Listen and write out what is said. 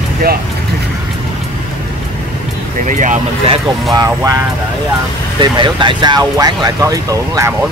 Chưa? Thì bây giờ mình sẽ cùng qua để tìm hiểu tại sao quán lại có ý tưởng làm ổ.